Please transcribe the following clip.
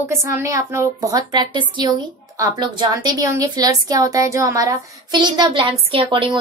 के सामने आप लोग बहुत प्रैक्टिस की होगी, आप लोग जानते भी होंगे फिलर्स क्या होता है, जो हमारा fill in the blanks के अकॉर्डिंग।